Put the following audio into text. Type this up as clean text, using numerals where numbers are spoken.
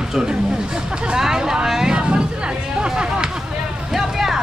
做柠檬。来来，要不要？